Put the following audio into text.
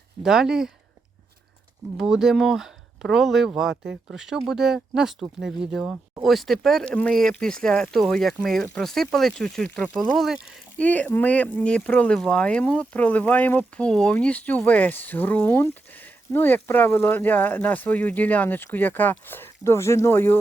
Далі будемо проливати. Про що буде наступне відео. Ось тепер ми після того, як ми просипали, чуть-чуть пропололи, і ми проливаємо повністю весь ґрунт. Ну, як правило, я на свою діляночку, яка довжиною.